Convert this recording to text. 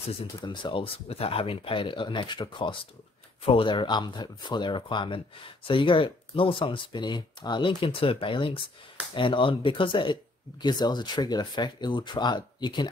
Into themselves without having to pay an extra cost for their requirement. So you go normal summon Spinny, link into Balelynx, and on because it Gazelle's a triggered effect, it will try. You can